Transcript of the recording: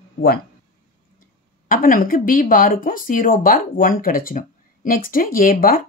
1. அப்போ நமக்கு பி பாருக்கும் 0 பார் 1 கிடைச்சிடும். Next A bar.